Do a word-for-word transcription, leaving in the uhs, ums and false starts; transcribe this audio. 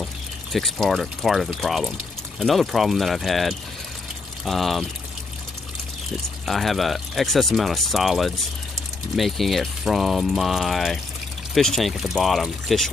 Fix part of, part of the problem. Another problem that I've had, um, it's I have an excess amount of solids making it from my fish tank at the bottom, fish.